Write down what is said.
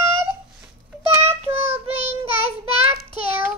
That will bring us back to.